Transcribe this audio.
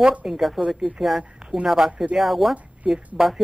En caso de que sea una base de agua. Si es base